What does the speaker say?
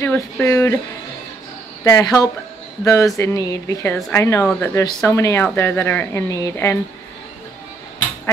Do with food that help those in need, because I know that there's so many out there that are in need, and I